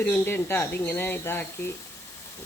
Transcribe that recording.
കുരുവിന്റെ ഉണ്ട്, അതിങ്ങനെ ഇതാക്കി.